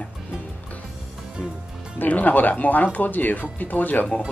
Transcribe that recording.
でみんなほら、もうあの当時、復帰当時はもう。